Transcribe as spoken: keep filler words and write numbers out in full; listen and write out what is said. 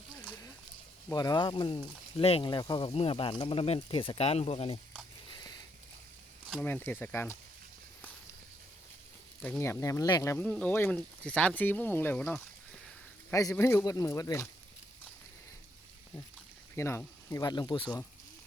บ่ดอกมันแรงแล้วเขาก็เมื่อบานแล้วมันแม่นเทศกาลพวกอันนี้ มันแม่นเทศกาล แต่เงียบแน่มันแรงแล้วมันโอ้ยมันสิสามสี่โมงแล้วเนาะ ใครสิไปอยู่เบิดมือเบิดเว้น พี่น้องนี่วัดหลวงปู่สวง